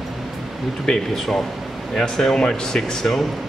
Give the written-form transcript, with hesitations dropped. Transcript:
Muito bem, pessoal. Essa é uma dissecção.